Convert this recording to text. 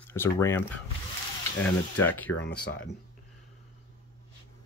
There's a ramp and a deck here on the side.